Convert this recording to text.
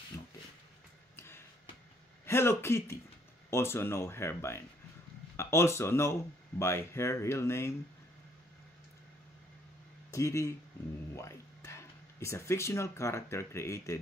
Okay. Hello Kitty, also known by her real name, Kitty White, is a fictional character created